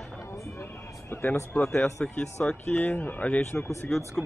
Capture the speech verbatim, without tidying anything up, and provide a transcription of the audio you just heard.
Tô tendo os protestos aqui, só que a gente não conseguiu descobrir.